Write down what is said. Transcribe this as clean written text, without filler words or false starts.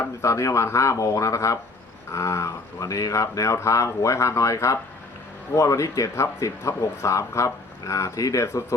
ตอนนี้ประมาณ5 โมงแล้วนะครับ วันนี้ครับ แนวทางหวยฮานอยครับ งวดวันที่7/10/63ครับทีเด็ดสุด